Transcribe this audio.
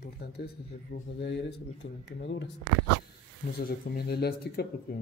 Importantes es el flujo de aire, sobre todo en quemaduras. No se recomienda elástica porque